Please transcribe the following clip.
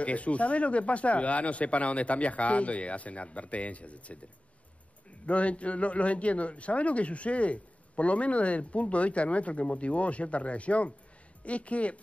Que sus ¿Sabés lo que pasa? Ciudadanos sepan a dónde están viajando y hacen advertencias, etcétera. Los entiendo. ¿Sabés lo que sucede? Por lo menos desde el punto de vista nuestro, que motivó cierta reacción, es que